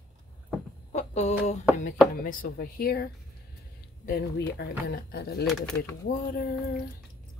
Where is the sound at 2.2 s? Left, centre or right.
Left.